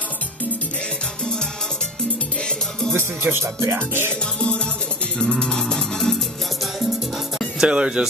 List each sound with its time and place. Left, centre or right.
3.0 s speech: right
4.4 s music: centre
7.6 s speech: right